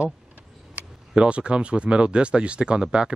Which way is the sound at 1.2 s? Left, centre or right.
Right.